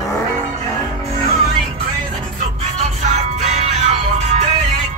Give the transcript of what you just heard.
No, I ain't crazy, so bitch don't try to play me. I'm a dirty.